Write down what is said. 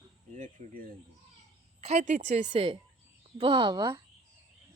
100 টাকা। খাইতে ইচ্ছে হয়েছে বাবা।